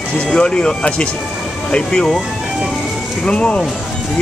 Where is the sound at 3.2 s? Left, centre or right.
Left.